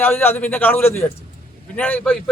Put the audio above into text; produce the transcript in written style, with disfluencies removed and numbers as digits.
അത് പിന്നെ കാണൂലെന്ന് വിചാരിച്ചു. പിന്നെ ഇപ്പൊ.